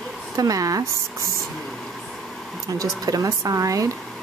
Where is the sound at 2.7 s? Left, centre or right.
Right.